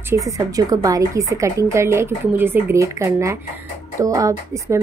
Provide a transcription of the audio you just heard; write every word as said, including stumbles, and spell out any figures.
अच्छे से सब्जियों को बारीकी से कटिंग कर लिया है क्योंकि मुझे इसे ग्रेट करना है। तो अब इसमें।